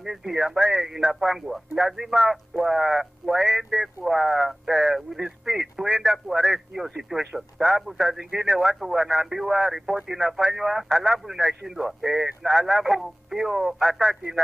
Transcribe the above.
Miti ambaye inapangwa lazima waende kwa with speed kuenda kuarrest hiyo situation, sababu saa zingine watu wanaambiwa ripoti inafanywa alafu inashindwa, na alafu hiyo attack.